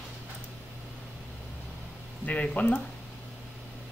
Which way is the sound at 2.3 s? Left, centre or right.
Left.